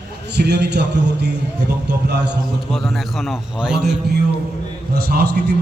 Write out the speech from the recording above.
সৃজনী চক্রবর্তী এবং তবলায় উদ্বোধন এখনো হয়নি। আমাদের প্রিয় সাংস্কৃতিক।